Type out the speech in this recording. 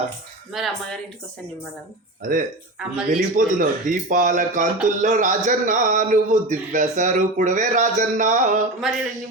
మరి అమ్మగారి ఇంటికి వస్తాను నిమ్మలం. అదే వెలిగిపోతున్నావు దీపాల కాంతుల్లో రాజన్న, నువ్వు దివ్య స్వరూపుడవే రాజన్న. మరి.